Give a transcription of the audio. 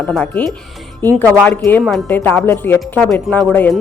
నాకు. ఇంకా వాడికి ఏమంటే టాబ్లెట్లు ఎట్లా పెట్టినా కూడా.